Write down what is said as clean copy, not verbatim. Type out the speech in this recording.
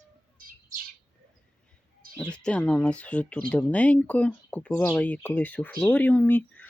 Росте вона у нас вже тут давненько. Купувала її колись у Флоріумі.